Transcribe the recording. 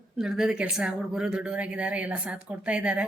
ನಡೆದದ ಕೆಲಸ. ಹುಡುಗರು ದೊಡ್ಡವರಾಗಿದ್ದಾರೆ, ಎಲ್ಲ ಸಾಥ್ ಕೊಡ್ತಾ ಇದ್ದಾರೆ.